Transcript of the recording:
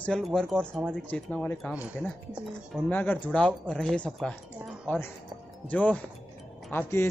Social work और सामाजिक चेतना वाले काम होते हैं ना, उनमें अगर जुड़ाव रहे सबका और जो आपके।